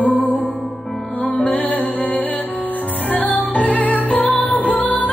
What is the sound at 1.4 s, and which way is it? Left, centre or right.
Music, left.